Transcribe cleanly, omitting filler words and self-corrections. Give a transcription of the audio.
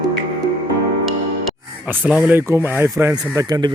അസ്സലാമു അലൈക്കും. Hi friends, എന്തൊക്കെയുണ്ട്?